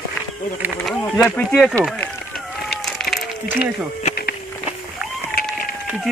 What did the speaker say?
পিছিয়ে এসো, পিছিয়ে এসো।